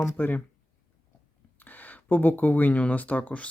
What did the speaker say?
Бампері. По боковині у нас також.